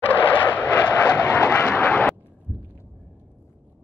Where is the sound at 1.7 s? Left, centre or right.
Left.